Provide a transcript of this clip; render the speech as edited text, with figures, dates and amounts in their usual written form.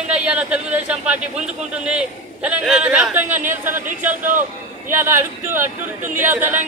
ఇవాళ తెలుగుదేశం పార్టీ పుంజుకుంటుంది. తెలంగాణ వ్యాప్తంగా నిరసన దీక్షలతో ఇవాళ అడుగుతుంది. తెలంగాణ.